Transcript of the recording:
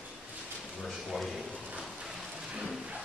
Verse 48.